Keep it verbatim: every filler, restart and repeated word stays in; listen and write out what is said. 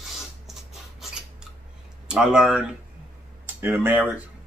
I learned in a marriage.